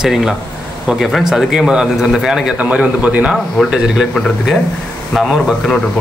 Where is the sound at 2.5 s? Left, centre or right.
Centre.